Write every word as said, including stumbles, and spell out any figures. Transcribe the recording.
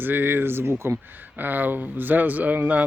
З звуком. А, за, за- на.